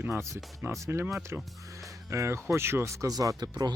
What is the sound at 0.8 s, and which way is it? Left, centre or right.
Speech, right.